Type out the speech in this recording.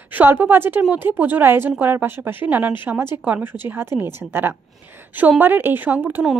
স্বল্প বাজেটের মধ্যে পুজোর আয়োজন করার পাশাপাশি নানান সামাজিক কর্মসূচি হাতে নিয়েছেন তারা। সোমবারের এই সংবর্ধনা।